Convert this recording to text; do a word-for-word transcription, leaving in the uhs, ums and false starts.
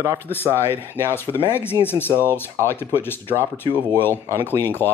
Off to the side. Now, as for the magazines themselves, I like to put just a drop or two of oil on a cleaning cloth.